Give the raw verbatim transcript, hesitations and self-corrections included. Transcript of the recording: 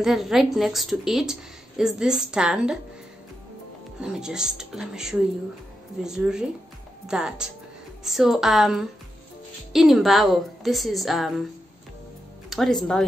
Then right next to it is this stand. Let me just let me show you vizuri that. So um hii ni mbao. This is um what is mbao?